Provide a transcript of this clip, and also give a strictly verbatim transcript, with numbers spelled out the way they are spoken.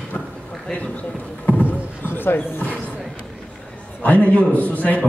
होइन, यो सुसाइड।